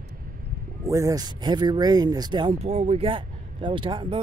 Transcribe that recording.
With this heavy rain, this downpour we got that I was talking about.